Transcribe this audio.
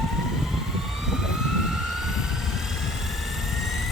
(no speech)